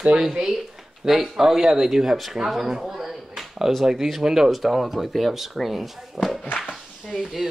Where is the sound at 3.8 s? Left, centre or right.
Centre.